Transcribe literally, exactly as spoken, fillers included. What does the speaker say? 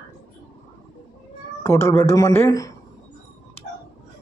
Total bedroom అండి.